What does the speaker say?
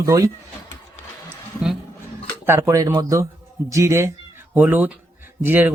দই, তারপরে এর মধ্যে জিরে, হলুদ, জিরের।